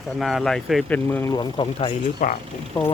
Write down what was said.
ศนาลัยเคยเป็นเมืองหลวงของไทยหรือเปล่าเพราะ